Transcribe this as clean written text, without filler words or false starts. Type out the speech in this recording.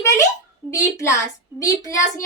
পেলি? B plus, B plus.